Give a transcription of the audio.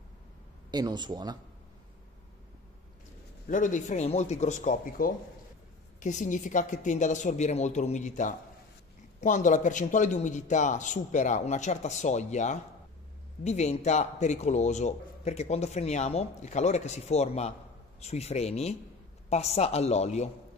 E non suona. L'olio dei freni è molto igroscopico, che significa che tende ad assorbire molto l'umidità. Quando la percentuale di umidità supera una certa soglia, diventa pericoloso, perché quando freniamo il calore che si forma sui freni passa all'olio.